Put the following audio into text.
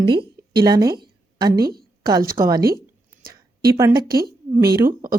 ఇలానే అన్నీ కాల్చుకోవాలి. ఈ పండక్కి మీరు.